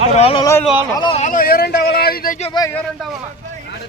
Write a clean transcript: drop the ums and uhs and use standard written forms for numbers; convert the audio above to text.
હાલો, લઈ લો, હાલો. હાલો હાલો, એરંડા વાળા આવી જજો ભાઈ, એરંડા વાળા.